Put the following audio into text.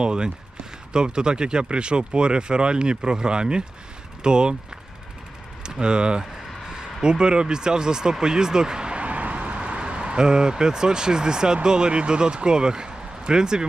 Замовлень. Тобто, так як я прийшов по реферальній програмі, то Uber обіцяв за 100 поїздок 560 доларів додаткових. В принципі,